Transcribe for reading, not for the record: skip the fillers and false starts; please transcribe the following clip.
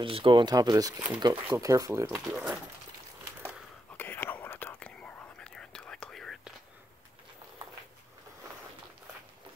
Just go on top of this and go carefully, it'll be alright. Okay, I don't want to talk anymore while I'm in here until I clear it.